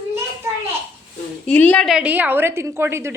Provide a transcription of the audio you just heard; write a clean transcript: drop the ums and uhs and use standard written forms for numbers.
ಇಲ್ಲ ಡ್ಯಾಡಿ, ಅವರೇ ತಿನ್ಕೊಂಡಿದ್ದು.